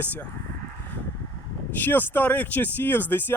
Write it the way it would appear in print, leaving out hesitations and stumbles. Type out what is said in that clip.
Ще з старих часів, з 10